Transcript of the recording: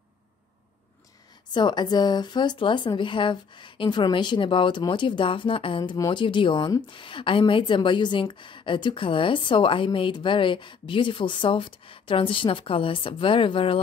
So at the first lesson we have information about motif Daphna and motif Dion. I made them by using two colors, so I made very beautiful soft transition of colors, very, very